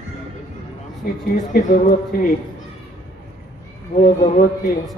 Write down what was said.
किसी चीज़ की ज़रूरत थी, वो ज़रूरत थी।